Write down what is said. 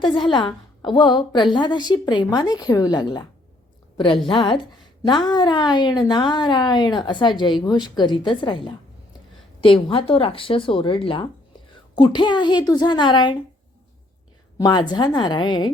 झाला व प्रल्हादाशी प्रेमाने खेळू लागला. प्रल्हाद नारायण नारायण असा जयघोष करीतच राहिला. तेव्हा तो राक्षस ओरडला, कुठे आहे तुझा नारायण? माझा नारायण.